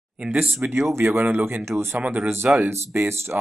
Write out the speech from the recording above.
In this video, we are going to look into some of the results based